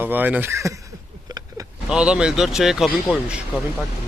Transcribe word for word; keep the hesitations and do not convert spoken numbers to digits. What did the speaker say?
Abi aynen. Ha, adam elli dört Ç'ye kabin koymuş. Kabin taktırmış.